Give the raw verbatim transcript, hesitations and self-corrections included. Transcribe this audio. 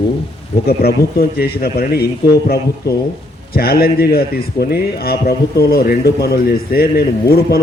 ఒక ప్రభుత్వం చేసిన పనిని ఇంకో ప్రభుత్వం ఛాలెంజ్గా తీసుకొని ఆ ప్రభుత్వంలో రెండు పనులు చేస్తే నేను మూడు పనులు.